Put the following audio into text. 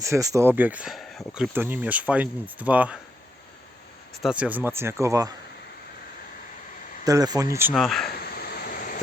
Jest to obiekt o kryptonimie Schweinitz 2, stacja wzmacniakowa telefoniczna.